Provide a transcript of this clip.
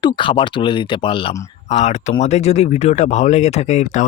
একটু খাবার তুলে দিতে পারলাম। আর তোমাদের যদি ভিডিওটা ভালো লেগে থাকে তাহলে।